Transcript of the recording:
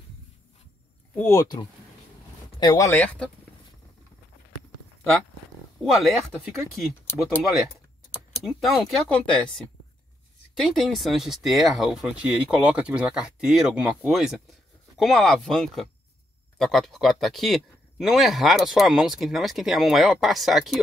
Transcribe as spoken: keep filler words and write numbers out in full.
O outro é o alerta, tá? O alerta fica aqui, o botão do alerta. Então, o que acontece? Quem tem Nissan Xterra ou Frontier e coloca aqui, por exemplo, a carteira, alguma coisa, como a alavanca da quatro por quatro tá aqui, não é raro a sua mão, ainda mais quem tem a mão maior, passar aqui,